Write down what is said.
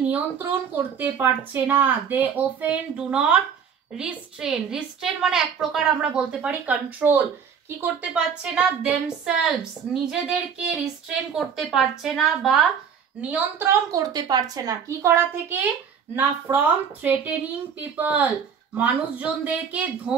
নিয়ন্ত্রণ করতে পারছে না। They often do not restrain. Restrain মানে এক প্রকার আমরা বলতে পারি কন্ট্রোল। কি করতে পারছে না? দেমসেলভস, নিজেদেরকে রিস্ট্রেন করতে পারছে না বা নিয়ন্ত্রণ করতে পারছে না। কি করা থেকে না? From threatening people, মানুষজনদেরকে।